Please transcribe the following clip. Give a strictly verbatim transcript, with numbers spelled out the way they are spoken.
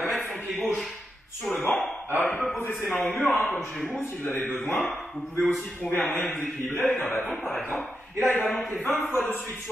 Va mettre son pied gauche sur le banc. Alors il peut poser ses mains au mur, hein, comme chez vous, si vous avez besoin. Vous pouvez aussi trouver un moyen de vous équilibrer avec un bâton par exemple. Et là, il va monter vingt fois de suite sur